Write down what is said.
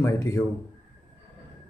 माहिती घेऊ.